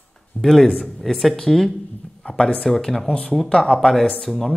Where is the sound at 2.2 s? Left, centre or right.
Centre.